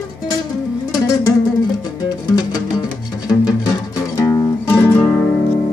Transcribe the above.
(no speech)